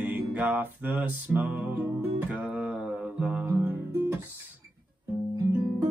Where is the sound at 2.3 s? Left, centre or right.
Centre.